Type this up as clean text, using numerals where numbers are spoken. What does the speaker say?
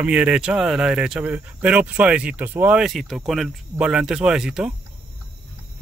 A mi derecha, a la derecha, pero suavecito, suavecito, con el volante suavecito.